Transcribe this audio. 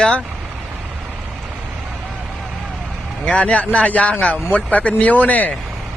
งานเนี้ยหน้ายางอ่ะหมดไปเป็นนิ้วแน่